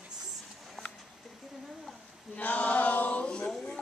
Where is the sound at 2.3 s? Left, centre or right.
Left.